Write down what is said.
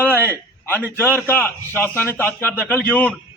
आहे. आणि जर का शासनाने तात्काळ दखल घेऊन.